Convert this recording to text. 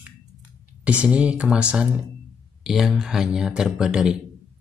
Di sini kemasan yang hanya terbuat dari